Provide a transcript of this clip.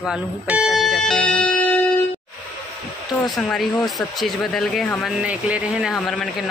वालू हूँ, पैसा भी रख ले हूँ। तो संगवारी हो, सब चीज़ बदल गए। हमन एकले रहे ना, हमर मन के।